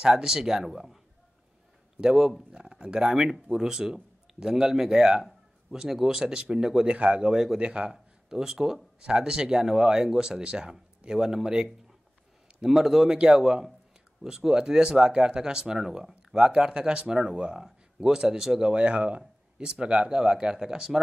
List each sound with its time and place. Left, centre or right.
0.0 s speech: centre
2.0 s speech: centre